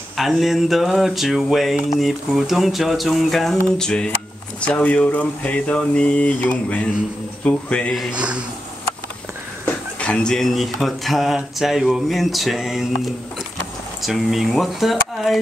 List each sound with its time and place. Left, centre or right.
0.2 s speech: centre
8.1 s speech: centre
9.9 s speech: centre
14.0 s speech: centre